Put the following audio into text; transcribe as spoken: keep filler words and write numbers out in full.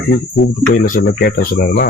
கூப்பிட்டு போய் என்ன சொன்ன கேட்ட சொன்னாருன்னா.